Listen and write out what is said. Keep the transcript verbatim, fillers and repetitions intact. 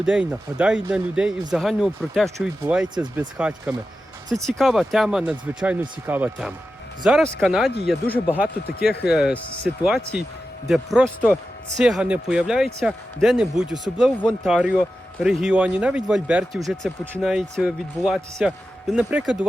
Людей, нападають на людей і в загальному про те, що відбувається з безхатьками. Це цікава тема, надзвичайно цікава тема. Зараз в Канаді є дуже багато таких е, ситуацій, де просто цигани появляються де-небудь, особливо в Онтаріо регіоні, навіть в Альберті вже це починається відбуватися. Де, наприклад, у